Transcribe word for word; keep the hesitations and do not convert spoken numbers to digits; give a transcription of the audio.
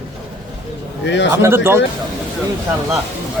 এই আসন আপনাদের দল। ইনশাল্লাহ।